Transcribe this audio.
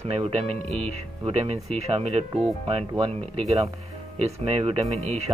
इसमें vitamin E, vitamin C शामिल है 2.1 मिलीग्राम। इसमें विटामिन ई।